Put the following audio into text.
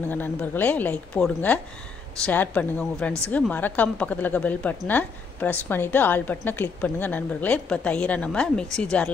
நண்பர்களே, லைக் போடுங்க, ஷேர் பண்ணுங்கள் உங்கள் ஃப்ரெண்ட்ஸுக்கு. மறக்காமல் பக்கத்தில் இருக்க பெல் பட்டனை ப்ரெஸ் பண்ணிவிட்டு ஆல் பட்டனை கிளிக் பண்ணுங்கள் நண்பர்களே. இப்போ தயிரை நம்ம மிக்சி ஜாரில்.